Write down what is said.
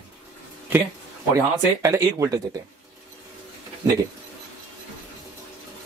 ठीक है, और यहां से पहले एक वोल्टेज देते हैं, देखिए।